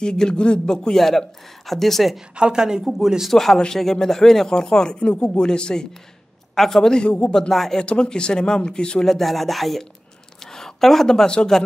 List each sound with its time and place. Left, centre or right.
0.0 s speech: left
0.9 s speech: centre
2.3 s a woman's voice: right
2.8 s speech: centre
3.3 s speech: centre
3.5 s speech: centre
6.5 s speech: centre
6.8 s speech: left
7.5 s speech: centre
7.8 s speech: left
9.0 s a woman's voice: centre